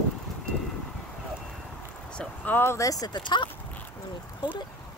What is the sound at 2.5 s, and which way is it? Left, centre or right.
Speech, left.